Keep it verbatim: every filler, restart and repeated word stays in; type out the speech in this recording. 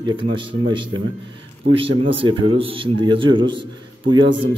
yakınlaştırma işlemi. Bu işlemi nasıl yapıyoruz? Şimdi yazıyoruz. Bu yazdığımız